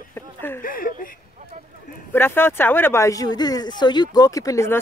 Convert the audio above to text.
But I felt what about you? So you goalkeeping is not.